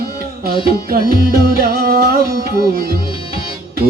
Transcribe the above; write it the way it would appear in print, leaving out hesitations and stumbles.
അതു കണ്ടു രാവ് പോലും.